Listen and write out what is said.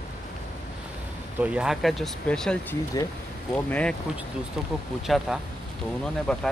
तो यहाँ का जो स्पेशल चीज़ है वो मैं कुछ दोस्तों को पूछा था, तो उन्होंने बताया।